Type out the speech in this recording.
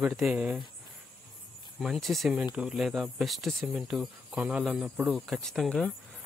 పెడితే మంచి సిమెంటు లేదా బెస్ట్ సిమెంటు కొనాలన్నప్పుడు ఖచ్చితంగా.